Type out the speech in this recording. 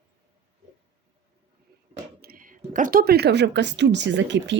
Картопелька вже в кастрюльці закипіла.